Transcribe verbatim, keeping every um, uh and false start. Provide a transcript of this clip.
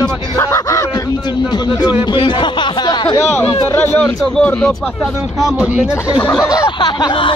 Yo, cerrá el orto, gordo, pasado en jamón, tenés que entender. A mí no me